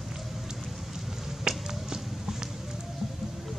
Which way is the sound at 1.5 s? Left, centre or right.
Right.